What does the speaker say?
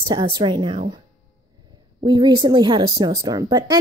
To us right now. We recently had a snowstorm, but